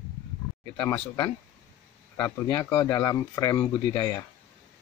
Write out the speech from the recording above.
Kita masukkan ratunya ke dalam frame budidaya.